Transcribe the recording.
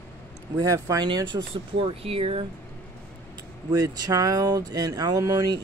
We have financial support here with child and alimony.